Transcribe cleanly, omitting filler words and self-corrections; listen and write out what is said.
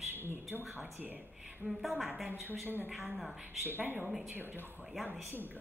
是女中豪杰。刀马旦出身的她呢，水般柔美，却有着火样的性格。